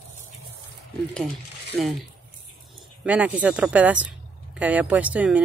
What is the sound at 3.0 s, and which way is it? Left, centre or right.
Speech, centre.